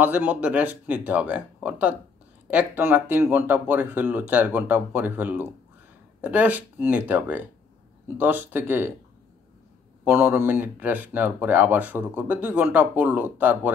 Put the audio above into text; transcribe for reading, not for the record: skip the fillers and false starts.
মাঝে মধ্যে রেস্ট নিতে হবে, অর্থাৎ একটানা 3 ঘন্টা পরে ফেললো, 4 ঘন্টা পরে ফেললো, রেস্ট নিতে হবে। 10 থেকে 15 মিনিট রেস্ট নেওয়ার পরে আবার শুরু করবে। 2 ঘন্টা পড়লো, তারপরে।